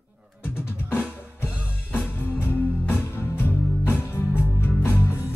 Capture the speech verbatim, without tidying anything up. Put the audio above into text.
All right.